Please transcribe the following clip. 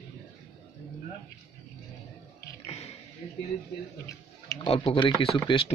অল্প করে কিছু পেস্ট।